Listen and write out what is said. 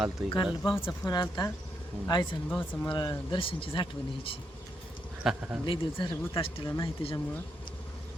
आलतो इकडं. काल भाऊचा फोन आलता. आईचा आणि भाऊचा, मला दर्शनची आठवण यायची. लई दिवस झालं भूताष्टीला नाही, त्याच्यामुळं.